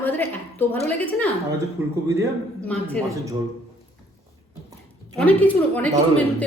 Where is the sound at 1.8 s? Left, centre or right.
Centre.